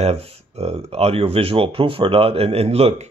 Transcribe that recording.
Have audio visual proof or not. And look,